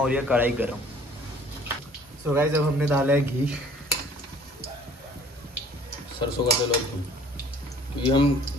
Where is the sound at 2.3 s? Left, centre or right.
Centre.